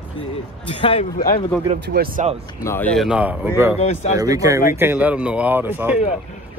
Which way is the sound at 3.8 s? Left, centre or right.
Left.